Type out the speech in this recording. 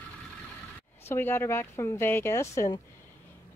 So we got her back from Vegas, and